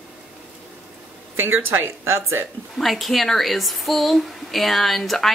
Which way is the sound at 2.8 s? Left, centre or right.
Centre.